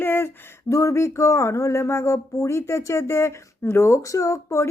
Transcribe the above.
দুর্ভিক্ষ অনল মাগ পুরিতেছে দে, রোগ শোক।